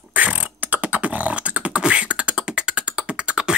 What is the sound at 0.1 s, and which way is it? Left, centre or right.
Beatboxing, right.